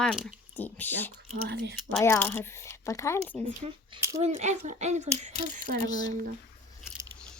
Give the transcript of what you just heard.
Var mı? Değilmiş. Yok, bu hafif. Bayağı hafif. Bakar mısınız? Bu benim en hafif arabalarımdan.